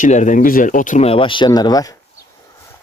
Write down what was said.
Kişilerden güzel oturmaya başlayanlar var.